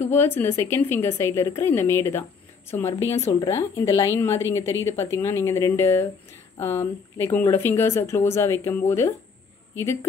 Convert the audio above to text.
Towards இந்த second finger சைடில் இருக்கிற இந்த மேடு தான். ஸோ மறுபடியும் சொல்கிறேன், இந்த லைன் மாதிரி இங்கே தெரியுது பார்த்தீங்கன்னா, நீங்கள் இந்த ரெண்டு லைக் உங்களோட ஃபிங்கர்ஸை க்ளோஸாக வைக்கும்போது இதுக்கு